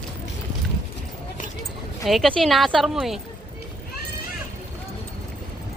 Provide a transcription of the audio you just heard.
Eh, kasi naasar mo eh.